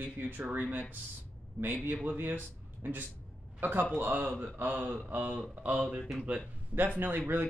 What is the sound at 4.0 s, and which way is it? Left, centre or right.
Speech, right.